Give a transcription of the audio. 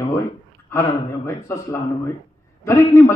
હોય, હરણને હોય, સસલાને હોય, દરેકની.